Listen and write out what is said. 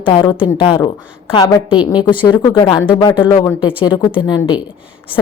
తింటారు. కాబట్టి మీకు చెరుకు గడ అందుబాటులో ఉంటే చెరుకు తినండి.